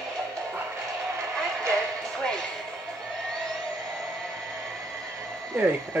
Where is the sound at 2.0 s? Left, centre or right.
Centre.